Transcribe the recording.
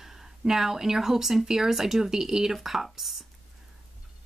Now, in your hopes and fears, I do have the Eight of Cups.